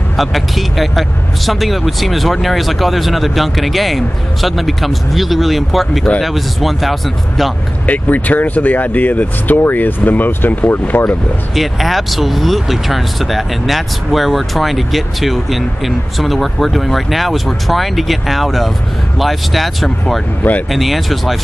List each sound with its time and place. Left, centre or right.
0.2 s speech: centre
7.8 s speech: left
11.5 s speech: centre